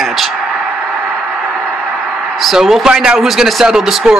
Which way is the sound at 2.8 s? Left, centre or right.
Centre.